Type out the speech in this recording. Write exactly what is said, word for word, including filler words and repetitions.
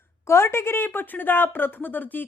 ಕೊರಟಗೆರೆ ಪಟ್ಟಣದ ಪ್ರಥಮ ದರ್ಜೆ.